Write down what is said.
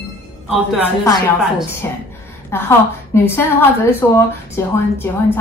哦，对啊，吃饭要付钱。然后女生的话则是说结婚。